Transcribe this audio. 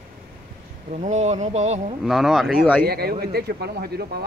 Pero no para abajo, ¿no? No, no, arriba ahí. Ella cayó en el techo, el palomo se tiró para abajo.